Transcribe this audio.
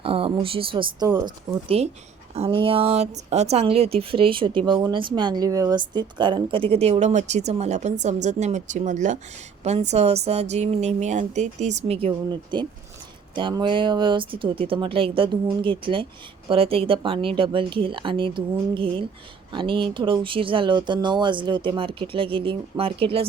मुशी स्वस्त होती आणि चांगली होती, फ्रेश होती. बघूनच मी आणली व्यवस्थित, कारण कधी कधी एवढं मच्छीचं मला पण समजत नाही मच्छीमधलं, पण सहसा जी मी नेहमी आणते तीच मी घेऊन येते, त्यामुळे व्यवस्थित होती. तर म्हटलं एकदा धुवून घेतलं आहे, परत एकदा पाणी डबल घेईल आणि धुवून घेईल. आणि थोडं उशीर झालं होतं, 9 वाजले होते. मार्केटला गेली, मार्केटला.